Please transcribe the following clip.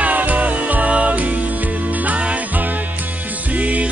A longing in my heart to see.